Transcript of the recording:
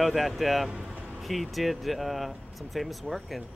That he did some famous work and